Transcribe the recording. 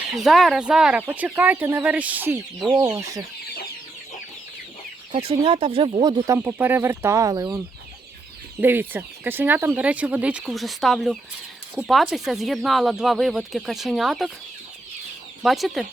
Зараз, зараз, почекайте, не верещіть, боже. Каченята вже воду там поперевертали. Он. Дивіться, каченятам, до речі, водичку вже ставлю купатися. З'єднала два виводки каченяток. Бачите?